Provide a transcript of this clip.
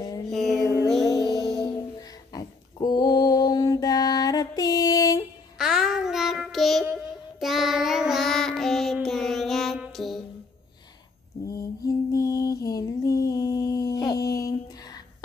Hiling. At kung darating ang aking dalawa ay kayaki. Hinihiling.